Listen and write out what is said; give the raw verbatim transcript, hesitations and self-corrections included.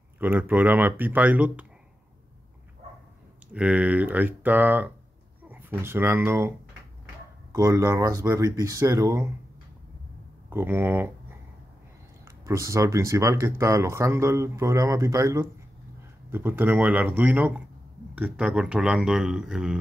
Con el programa PiPilot. Eh, ahí está funcionando con la Raspberry Pi cero como procesador principal que está alojando el programa PiPilot. Después tenemos el Arduino que está controlando el, el